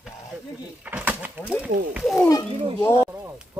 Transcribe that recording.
여기. 와.